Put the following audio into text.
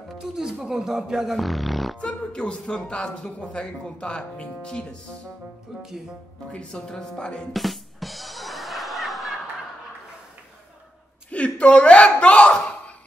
Tudo isso pra contar uma piada. Sabe por que os fantasmas não conseguem contar mentiras? Por quê? Porque eles são transparentes. E Toledo!